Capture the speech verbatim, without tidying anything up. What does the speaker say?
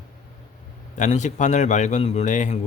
나는 식판을 맑은 물에 헹구고.